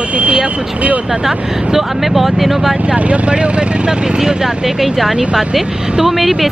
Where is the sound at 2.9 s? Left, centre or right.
Right.